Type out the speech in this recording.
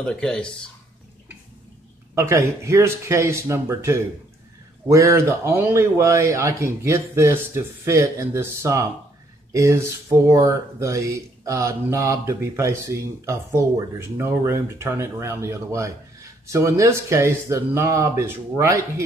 Another case. Okay, here's case number 2, where the only way I can get this to fit in this sump is for the knob to be facing forward. There's no room to turn it around the other way. So in this case, the knob is right here.